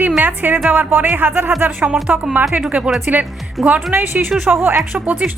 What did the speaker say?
Match হেরে যাওয়ার পরে হাজার হাজার সমর্থক মাঠে ঢুকে পড়েছিলেন। ঘটনায় শিশু সহ 125।